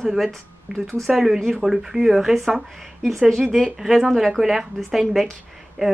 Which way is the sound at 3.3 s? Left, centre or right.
Centre.